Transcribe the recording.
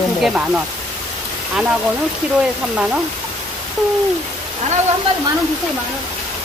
두 개 10,000원. 안하고는 키로에 3만 원. 안하고 한 마리 10,000원 주세요, 10,000원.